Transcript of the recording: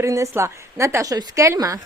Принесла. Наташа, ось кельма.